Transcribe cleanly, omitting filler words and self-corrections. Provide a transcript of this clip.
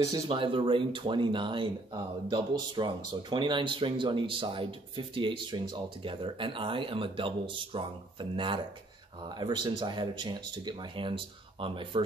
This is my Lorraine 29 double strung. So 29 strings on each side, 58 strings altogether. And I am a double strung fanatic. Ever since I had a chance to get my hands on my first